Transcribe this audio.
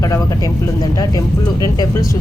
అక్కడ ఒక టెంపుల్ ఉందంట. టెంపుల్ రెండు టెంపుల్స్.